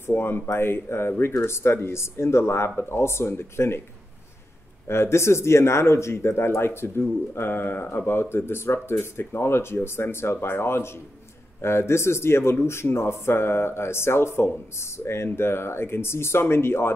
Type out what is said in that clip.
Formed by rigorous studies in the lab, but also in the clinic. This is the analogy that I like to do about the disruptive technology of stem cell biology. This is the evolution of cell phones, and I can see some in the audience.